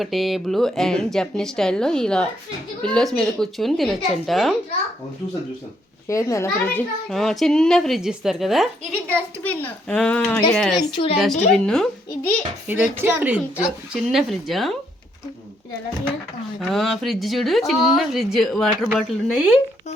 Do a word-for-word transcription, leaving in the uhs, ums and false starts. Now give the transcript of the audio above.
Table and Japanese స్టైల్లో ఇలా pillows మీద కూర్చొని తినొచ్చంట. అవును, చూసాను చూసాను. ఏది నాన్న ఫ్రిడ్జ్? చిన్న ఫ్రిడ్జ్ ఇస్తారు కదా. ఇది డస్ట్ బిన్. చూడండి. Dust bin. ఇది ఇది వచ్చి ఫ్రిడ్జ్, చిన్న ఫ్రిడ్జ్. ఫ్రిడ్జ్ చూడు, చిన్న fridge, water bottle ఉన్నాయి.